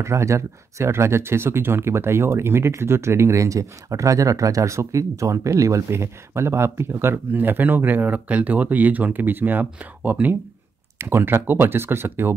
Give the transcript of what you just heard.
18,000 से 18,600 की जोन की बताई है और इमीडिएट जो ट्रेडिंग रेंज है 18,000 18,400 की जोन पे लेवल पे है। मतलब आप भी अगर FNO खेलते हो तो ये जोन के बीच में आप वो अपनी कॉन्ट्रैक्ट को परचेस कर सकते हो।